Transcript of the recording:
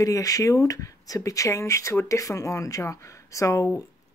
Nvidia Shield to be changed to a different launcher. So